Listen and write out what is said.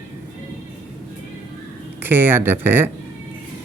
ခဲကတစ်ဖက်။